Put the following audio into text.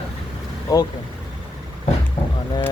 Okay, અને.